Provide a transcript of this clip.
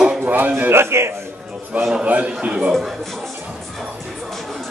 Los geht's! 230 Kilogramm.